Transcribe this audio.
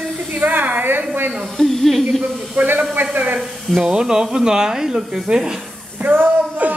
Que si va, era el bueno. ¿Cuál es la apuesta? A ver. No, pues no hay, lo que sea. ¿Cómo?